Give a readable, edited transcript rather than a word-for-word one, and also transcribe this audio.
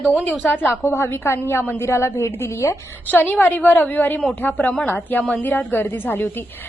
2 दिवसात लाखो भाविकांनी या मंदिराला भेट दिली आहे. शनिवारी व रविवारी मोठ्या प्रमाणात या मंदिरात गर्दी झाली होती.